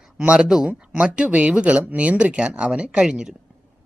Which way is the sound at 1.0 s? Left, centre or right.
Right.